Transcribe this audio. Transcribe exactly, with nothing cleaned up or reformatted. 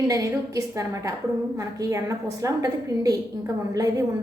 పిండి అనేది ఉక్కిస్తాను అనమాట. అప్పుడు మనకి అన్న పూసలా ఉంటుంది పిండి, ఇంకా ఉండలు ఇది.